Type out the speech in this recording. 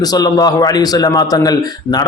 സല്ലല്ലാഹു അലൈഹി വസല്ലമ തങ്ങൾ.